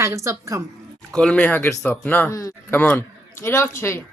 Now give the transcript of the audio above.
শাকের চপ খাম। কলমি শাকের চপ না? কেমন? এটা হচ্ছে।